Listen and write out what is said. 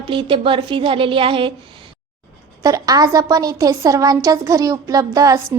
आपली इथे बर्फी झालेली आहे. तर आज आपण इथे सर्वांच्याच घरी उपलब्ध असणारी.